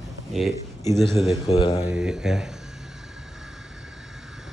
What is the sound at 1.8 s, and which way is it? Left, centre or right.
Speech, centre.